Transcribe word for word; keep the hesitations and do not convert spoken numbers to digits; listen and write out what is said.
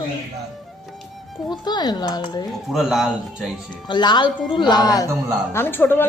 কোথায় লাল রে? ও পুরো লাল চাইছে। লাল, পুরো লাল। একদম লাল। আমি ছোটবেলা।